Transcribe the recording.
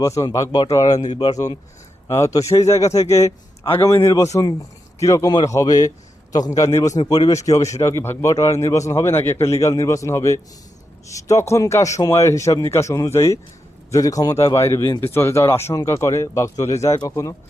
নির্বাচন, ভাগ বাটোয়ারা নির্বাচন। তো সেই জায়গা থেকে আগামী নির্বাচন কীরকমের হবে, তখনকার নির্বাচনের পরিবেশ কী হবে, সেটাও কি ভাগ বাটোয়ারা নির্বাচন হবে নাকি একটা লিগ্যাল নির্বাচন হবে, তখনকার সময়ের হিসাব নিকাশ অনুযায়ী যদি ক্ষমতার বাইরে বিএনপি চলে যাওয়ার আশঙ্কা করে বা চলে যায় কখনো।